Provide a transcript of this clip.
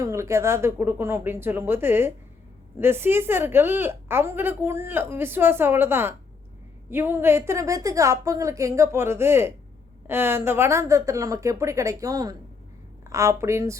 இவங்களுக்கு ஏதாவது கொடுக்கணும் அப்படின்னு சொல்லும்போது, இந்த சீசர்கள் அவங்களுக்கு உள்ள விசுவாசம் அவ்வளோதான். இவங்க எத்தனை பேர்த்துக்கு அப்பங்களுக்கு எங்கே போகிறது, இந்த வனாந்தரத்தில் நமக்கு எப்படி கிடைக்கும் அப்படின்னு.